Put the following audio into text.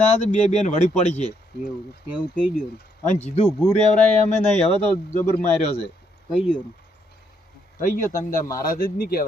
બે બેન વળી પડી છે. એવું કેવું કહી દો. અને જીધું ઊભું રેવરાય અમે નહીં, હવે તો જબર માર્યો છે. કહી દો. થઈ ગયો તમે તાર, મારાથી જ નહીં કહેવાય.